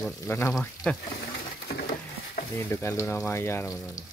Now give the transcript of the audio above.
Luna Maya. Ini indukan Luna Maya teman-teman.